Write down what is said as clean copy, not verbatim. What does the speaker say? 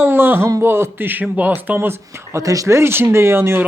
Allah'ım bu ateşin, bu hastamız ateşler içinde yanıyor.